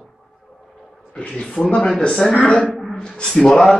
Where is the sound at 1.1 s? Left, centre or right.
Left.